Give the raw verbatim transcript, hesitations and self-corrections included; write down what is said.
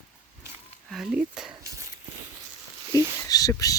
Глід і шипшина.